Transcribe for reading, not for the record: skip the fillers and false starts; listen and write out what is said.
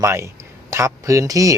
ม่ ทับพื้นที่